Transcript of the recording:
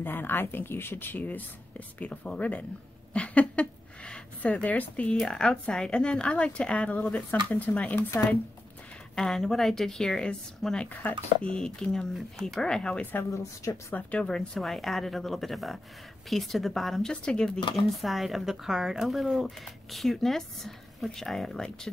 Then I think you should choose this beautiful ribbon. So there's the outside, and then I like to add a little bit something to my inside. And what I did here is when I cut the gingham paper, I always have little strips left over, and so I added a little bit of a piece to the bottom just to give the inside of the card a little cuteness, which I like to.